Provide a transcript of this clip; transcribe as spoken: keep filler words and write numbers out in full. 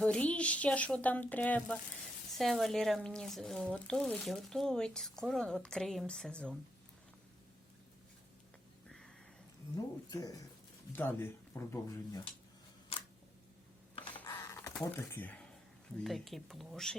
Горіща, що там треба. Все Валера мені з- готовить, готовить. Скоро відкриємо сезон. Ну, це далі продовження. Отаке. Такі плоші.